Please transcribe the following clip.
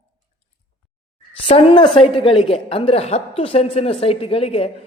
ಸಣ್ಣ ಸೈಟ್ಗಳಿಗೆ, ಅಂದರೆ 10 ಸೆನ್ಸಿನ ಸೈಟ್ಗಳಿಗೆ.